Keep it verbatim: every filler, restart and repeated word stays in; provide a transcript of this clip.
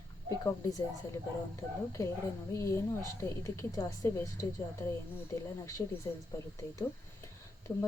Peacock ಡಿಸೈನ್ಸಲ್ಲಿ ಬರುವಂಥದ್ದು. ಕೆಳಗಡೆ ನೋಡಿ, ಏನೂ ಅಷ್ಟೇ, ಇದಕ್ಕೆ ಜಾಸ್ತಿ ವೇಸ್ಟೇಜ್ ಆ ಥರ ಏನೂ ಇದಿಲ್ಲ. ನಕ್ಷಿ ಡಿಸೈನ್ಸ್ ಬರುತ್ತೆ ಇದು ತುಂಬ.